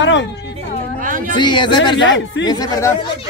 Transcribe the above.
Sí, eso es verdad. Sí. Eso es verdad.